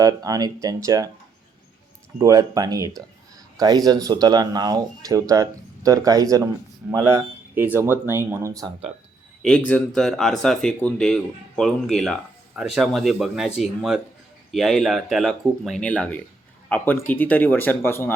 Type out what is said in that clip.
आणि त्यांच्या डोळ्यात पाणी येतं. काही जण स्वतःला नाव ठेवतात, तर काही जण मला हे जमत नाही म्हणून सांगतात. एक जण तर आरसा फेकून देऊन पळून गेला. आरशामध्ये बघण्याची हिंमत यायला त्याला खूप महिने लागले. आपण कितीतरी वर्षांपासून.